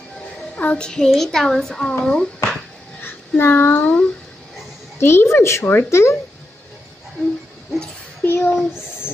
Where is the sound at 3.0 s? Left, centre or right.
Left.